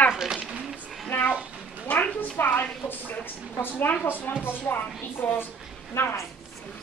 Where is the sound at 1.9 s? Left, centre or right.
Left.